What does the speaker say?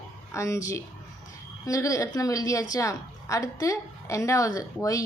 5. இங்கே இருக்கிறது எடுத்து நம்ம எழுதியாச்சா? அடுத்து ரெண்டாவது ஒய்.